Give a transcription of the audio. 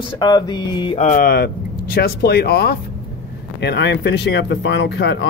Of the chest plate off, and I am finishing up the final cut.